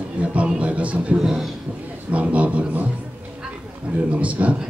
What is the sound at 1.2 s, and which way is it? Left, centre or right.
Speech, centre.